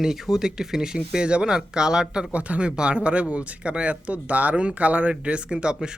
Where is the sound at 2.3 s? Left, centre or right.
Right.